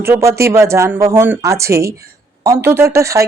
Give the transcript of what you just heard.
যন্ত্রপাতি বা যানবাহন আছেই, অন্তত একটা।